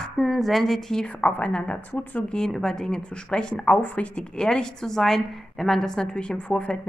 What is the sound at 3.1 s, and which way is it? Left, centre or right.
Speech, left.